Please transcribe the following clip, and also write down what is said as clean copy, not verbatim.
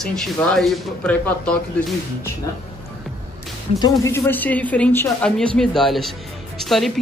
Incentivar aí para ir para Tóquio 2020, né? Então o vídeo vai ser referente a minhas medalhas. Estarei